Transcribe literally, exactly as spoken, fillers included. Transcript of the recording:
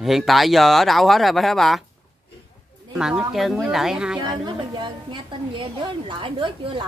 Hiện tại giờ ở đâu hết rồi bà hả bà? Mà hết trơn mới lại hai ba đứa. Bây giờ nghe tin về đứa lại đứa chưa lại.